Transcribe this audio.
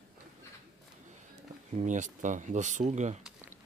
Место досуга.